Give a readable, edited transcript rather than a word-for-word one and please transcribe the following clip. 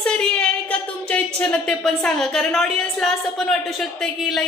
आहे का तुमच्या इच्छेनं ते पण सांगा, कारण ऑडियन्सला असं पण वाटू शकतं की हिला.